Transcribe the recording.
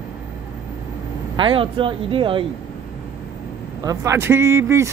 还有只有一粒而已。我发起比。